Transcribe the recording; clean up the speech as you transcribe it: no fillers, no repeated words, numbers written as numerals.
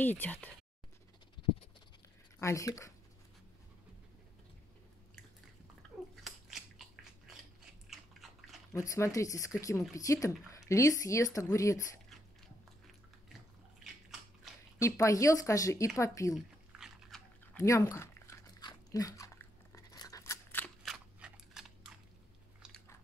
Едят. Альфик. Вот смотрите, с каким аппетитом лис ест огурец. И поел, скажи, и попил. Нямка. На.